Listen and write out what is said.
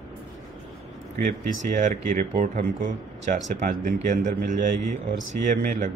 QF-PCR की report हमको 4 से 5 दिन के अंदर मिल जाएगी और CMA लगभग।